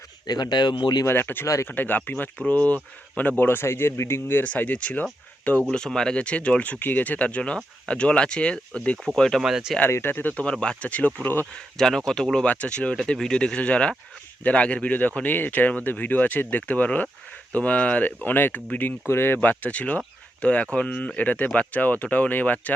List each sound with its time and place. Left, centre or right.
0.3 s speech: left
1.0 s speech: left
4.4 s speech: centre
5.7 s speech: centre
9.4 s speech: centre
9.9 s speech: left
10.3 s speech: centre
11.5 s speech: centre